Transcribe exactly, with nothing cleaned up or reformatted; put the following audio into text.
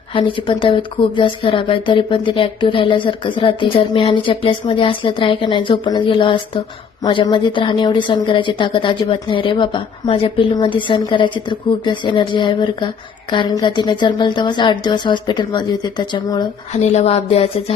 हानीची पण तब्येत खूप जास्त खराब आहे, तरी पण तिने ॲक्टिव्ह राहिल्यासारखंच राहते. जर मी हानीच्या प्लेसमध्ये असलं तर आहे का नाही, झोपूनच गेलो असतं. माझ्यामध्ये तर हानी एवढी सहन करायची ताकद अजिबात नाही रे बाबा. माझ्या पिल्लूमध्ये सहन करायची तर खूप जास्त एनर्जी आहे बरं का, कारण का तिने जन्मल तेव्हाच आठ दिवस हॉस्पिटलमध्ये होते, त्याच्यामुळं हानीला वाफ द्यायचं.